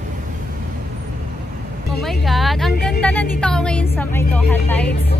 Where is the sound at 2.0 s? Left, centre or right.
Centre.